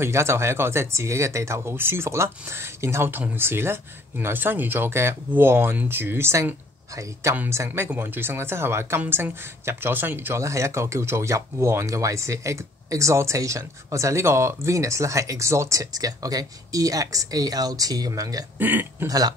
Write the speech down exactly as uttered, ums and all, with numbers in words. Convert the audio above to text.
佢而家就係一個即係自己嘅地頭，好舒服啦。然後同時咧，原來雙魚座嘅旺主星係金星。咩叫旺主星咧？即係話金星入咗雙魚座咧，係一個叫做入旺嘅位置，exaltation，或者呢個 Venus 咧係 exalted 嘅，OK，E X A L T 咁樣嘅，係啦。